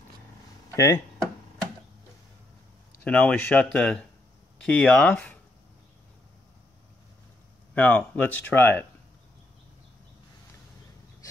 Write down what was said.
Okay, so now we shut the key off. Now let's try it.